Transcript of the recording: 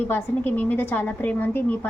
మీ పర్సన్కి మీ మీద చాలా ప్రేమ ఉంది. మీ